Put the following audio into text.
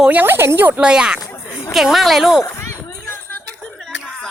ยังไม่เห็นหยุดเลยอ่ะ เก่งมากเลยลูก